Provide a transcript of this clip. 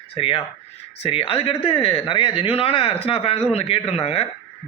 சரியா? சரி, அதுக்கடுத்து நிறையா ஜென்யூனான அர்ச்சனா ஃபேன்ஸும் வந்து கேட்டிருந்தாங்க.